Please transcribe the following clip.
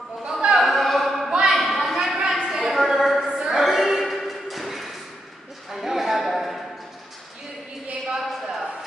Go, go, go. One, one, run, run, Sam. Over. Serve. I know I had that. You gave up though.